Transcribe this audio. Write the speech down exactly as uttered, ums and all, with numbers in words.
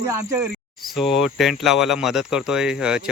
So tent लावायला मदत करतोय अ,.